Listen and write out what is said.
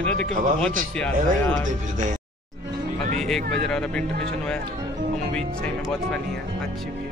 देख के बहुत हंसी आता है। अभी 1 बज रहा है और अभी इंटरमिशन हुआ है और मूवी सही में बहुत फनी है, अच्छी भी है।